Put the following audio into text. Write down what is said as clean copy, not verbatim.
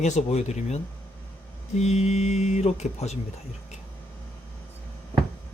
해서 보여드리면 이렇게 파집니다. 이렇게.